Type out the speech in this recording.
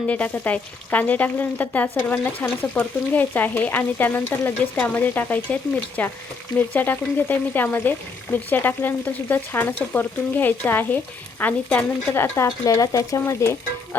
कांदे टाकत आहे. कांदे टाकल्यानंतर त्या सर्वांना छान असं परतून घ्यायचं आहे आणि त्यानंतर लगेच त्यामध्ये टाकायचे आहेत मिरच्या. मिरच्या टाकून घेत आहे मी त्यामध्ये. मिरच्या टाकल्यानंतर सुद्धा छान असं परतून घ्यायचं आहे आणि त्यानंतर आता आपल्याला त्याच्यामध्ये